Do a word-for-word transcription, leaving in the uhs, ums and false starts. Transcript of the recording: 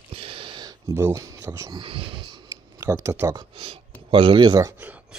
Был. Так что как-то так. По железо.